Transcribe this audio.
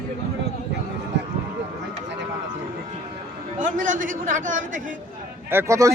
কত?